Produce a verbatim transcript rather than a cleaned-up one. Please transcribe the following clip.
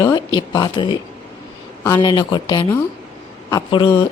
ఈ పాతది ఆన్లైన్లో కొట్టాను. అప్పుడు.